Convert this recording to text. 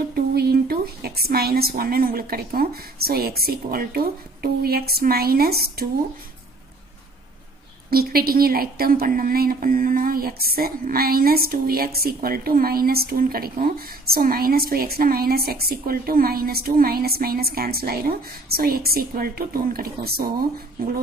2 into x minus 1 உங்களுக்கு கிடைக்கும். So x equal to 2x minus 2. Equating like term பண்ணோம்னா என்ன பண்ணணும்னா x minus 2x equal to minus 2ன்னு கிடைக்கும். So minus 2xனா minus x equal to minus 2, minus minus cancel ஆயிரும். So x equal to 2ன்னு கிடைக்கும். So உங்களோட